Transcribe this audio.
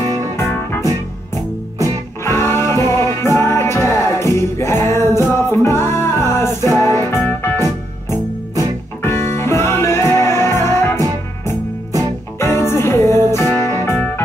I'm alright, Jack. Keep your hands off of my stack. Money, it's a hit.